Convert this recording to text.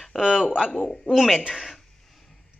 Umed.